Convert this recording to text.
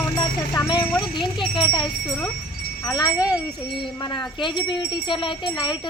ఉండాల్సిన సమయం కూడా దీనికే కేటాయిస్తున్నారు. అలాగే ఈ మన కేజీబీవీ టీచర్లు అయితే నైట్